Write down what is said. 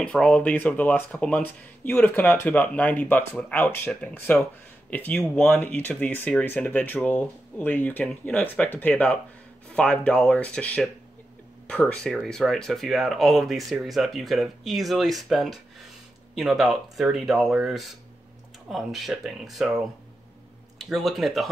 For all of these over the last couple months, you would have come out to about 90 bucks without shipping. So if you won each of these series individually, you can, expect to pay about $5 to ship per series, right? So if you add all of these series up, you could have easily spent, about $30 on shipping. So you're looking at the